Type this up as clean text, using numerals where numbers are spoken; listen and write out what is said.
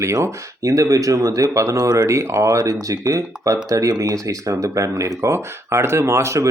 இந்த பெட்ரூம் வந்து 11 அடி 6 இன்ச்சுக்கு 10 அடி அப்படிங்கிற சைஸில் வந்து பிளான் பண்ணியிருக்கோம். அடுத்தது மாஸ்டர்.